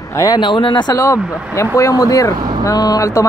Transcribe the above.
Ayan, nauna na sa loob. Yan po yung mudir ng Alto.